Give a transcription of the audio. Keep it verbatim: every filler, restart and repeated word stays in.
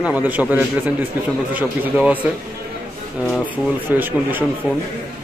আমাদের শপের address and description বক্সে সব কিছু দেওয়া আছে। Full fresh condition phone.